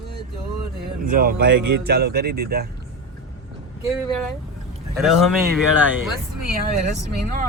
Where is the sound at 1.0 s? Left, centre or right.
Right.